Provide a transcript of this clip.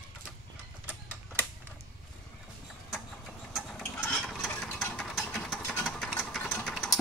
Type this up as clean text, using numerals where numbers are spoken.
(no speech)